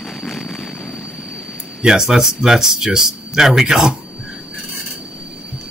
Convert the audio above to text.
Yes, let's just... There we go.